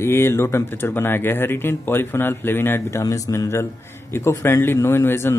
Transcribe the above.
ये low temperature बनाया गया है। Retain polyphenol, flavonoid, vitamin, mineral, eco friendly, no invasion,